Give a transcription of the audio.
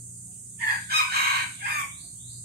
(no speech)